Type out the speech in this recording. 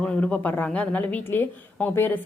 விருப்பப்படுறாங்க. அதனால் வீட்லேயே அவங்க பேர்.